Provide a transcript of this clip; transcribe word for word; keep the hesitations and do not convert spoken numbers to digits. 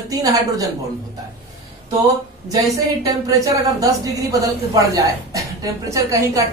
तीन hydrogen bond होता है। तो जैसे ही टेम्परेचर अगर दस डिग्री बदल के बढ़ जाए, टेम्परेचर कहीं का।